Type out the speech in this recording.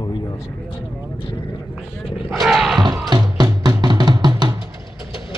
ہوئی جاسی۔